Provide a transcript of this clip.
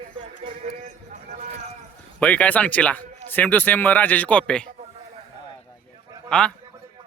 भाई, काय सांगशील? Same to same राजाची कॉपी आहे हा.